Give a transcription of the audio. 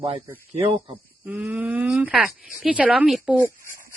ใบก็เขียวครับ อืมค่ะ พี่ฉลองนี่ปลูก